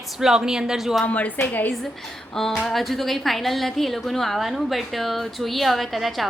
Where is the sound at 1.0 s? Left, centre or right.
Left.